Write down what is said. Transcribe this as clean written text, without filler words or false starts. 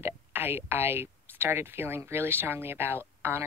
I started feeling really strongly about